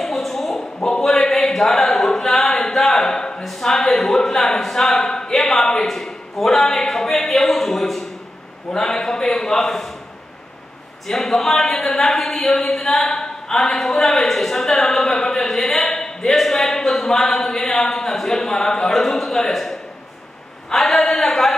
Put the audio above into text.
પૂછું, બપોરે કંઈક જાડા રોટલા અને દાળ અને સાંજે રોટલા અને શાક એમ આપે છે. ઘોડાને ખપે તેવું જ હોય છે, ઘોડાને ખપે એવું આપે છે. જેમ ગમાણની અંદર નાખી હતી એવી રીતના આને ખવડાવે છે. સરદાર વલ્લભભાઈ પટેલ જેને દેશમાં એટલું બધું માન હતું એને આ રીતના જેલમાં રાખે, અડધૂત કરે છે. આઝાદીના.